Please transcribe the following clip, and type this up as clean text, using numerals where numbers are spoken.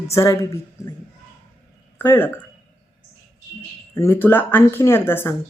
जरा बी भीत नाही, कळलं का? आणि मी तुला आणखीन एकदा सांगते.